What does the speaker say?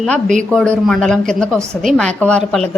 బీకోడూరు మండలం కిందకు వస్తుంది మేకవారిపల్లి.